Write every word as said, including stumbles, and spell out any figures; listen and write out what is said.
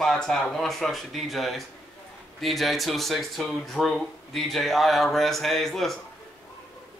Fly Tie, One Structure D Js, D J two six two, Drew, D J I R S Hayes. Listen.